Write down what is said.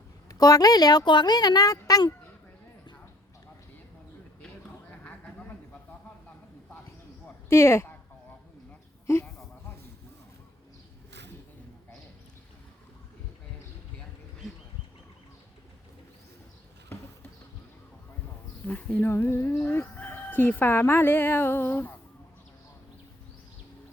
กอกเลยแล้วกอกเลยนะนะตั้ง เตี้ย มาพี่น้องเอ้ยขี่ฟ้ามาแล้ว